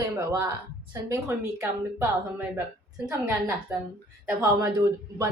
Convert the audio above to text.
เองแบบว่า ฉันเป็นคนมีกรรมหรือเปล่าทำไมแบบฉันทำงานหนักจัง แต่พอมาดูวัน